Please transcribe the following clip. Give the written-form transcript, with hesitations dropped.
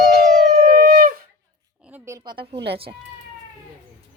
এখানে বেলপাতা ফুল আছে।